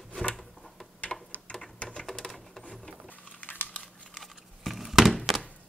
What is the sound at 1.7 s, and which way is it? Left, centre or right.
Typewriter, left.